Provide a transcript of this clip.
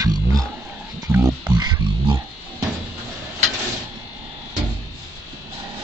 De la piscina.